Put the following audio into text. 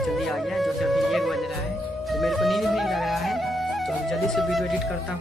जल्दी आ गया, जो कि अभी 1 बज रहा है, तो मेरे को नींद भी नहीं लग रहा है। तो अब जल्दी से वीडियो एडिट करता हूँ।